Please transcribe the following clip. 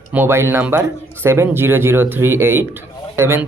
Mobile number 700387।